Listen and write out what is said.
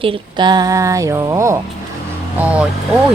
드릴까요?